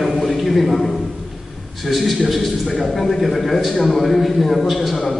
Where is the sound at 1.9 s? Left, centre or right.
Centre.